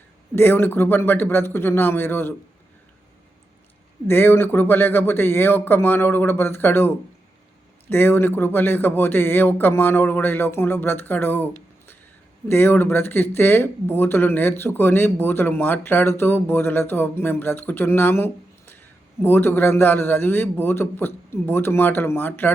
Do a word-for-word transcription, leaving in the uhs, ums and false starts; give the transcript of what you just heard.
దేవుని కృపను బట్టి బ్రతుకుతున్నాము ఈరోజు. దేవుని కృప లేకపోతే ఏ ఒక్క మానవుడు కూడా బ్రతకడు. దేవుని కృప లేకపోతే ఏ ఒక్క మానవుడు కూడా ఈ లోకంలో బ్రతకడు. దేవుడు బ్రతికిస్తే బూతులు నేర్చుకొని బూతులు మాట్లాడుతూ బూతులతో మేము బ్రతుకుతున్నాము. బూతు గ్రంథాలు చదివి బూతు పుస్ బూతు మాటలు మాట్లాడు.